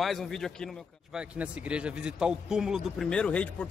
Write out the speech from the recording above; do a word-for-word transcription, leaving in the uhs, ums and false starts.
Mais um vídeo aqui no meu canal. A gente vai aqui nessa igreja visitar o túmulo do primeiro rei de Portugal.